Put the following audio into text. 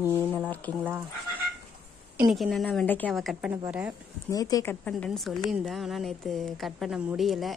நல்லா இருக்கீங்களா? இன்றைக்கி என்னென்னா வெண்டைக்காவை கட் பண்ண போகிறேன். நேற்றே கட் பண்ணுறேன்னு சொல்லியிருந்தேன், ஆனால் நேற்று கட் பண்ண முடியலை.